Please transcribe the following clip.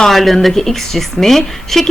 Ağırlığındaki X cismi şekil